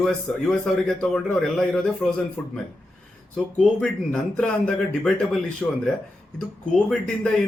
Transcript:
US ಅವರಿಗೆ ತಗೊಂಡ್ರೆ ಅವರೆಲ್ಲ ಇರೋದೇ ಫ್ರೋಸನ್ ಫುಡ್ ಮೇಲೆ. ಸೊ ಕೋವಿಡ್ ನಂತರ ಅಂದಾಗ ಡಿಬೇಟಬಲ್ ಇಶ್ಯೂ ಅಂದ್ರೆ ಇದು ಕೋವಿಡ್ ಇಂದ.